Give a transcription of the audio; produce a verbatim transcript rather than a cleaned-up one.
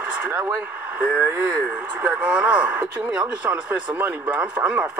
That way? Yeah, yeah. What you got going on? What you mean? I'm just trying to spend some money, bro. I'm, I'm not.